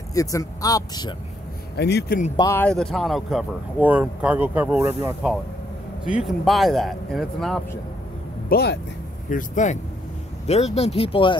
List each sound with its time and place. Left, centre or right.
0.1 s speech: centre
1.8 s speech: left
2.3 s speech: centre
8.5 s speech: left